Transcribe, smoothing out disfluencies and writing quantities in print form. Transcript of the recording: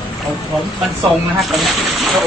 ผมมันทรงนะฮะตอนนี้